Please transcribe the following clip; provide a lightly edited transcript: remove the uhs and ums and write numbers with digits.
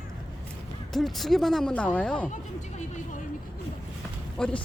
들추기만 하면 나와요. 이거 좀 찍어. 이거 얼미 크는 거. 어디?